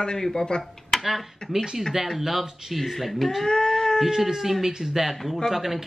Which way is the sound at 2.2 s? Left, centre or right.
Centre.